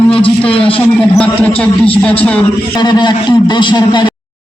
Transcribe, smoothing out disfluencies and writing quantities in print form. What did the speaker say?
নিয়োজিত অসংখ্য মাত্র 24 বছর একটি বেসরকারি।